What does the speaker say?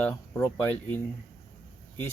Profile in.